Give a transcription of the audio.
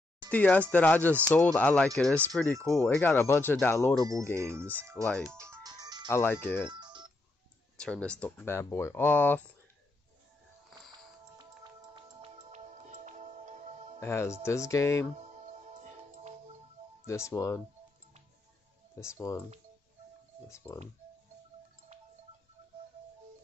DS that I just sold, I like it. It's pretty cool. It got a bunch of downloadable games. Like, I like it. Turn this bad boy off. It has this game, this one, this one, this one.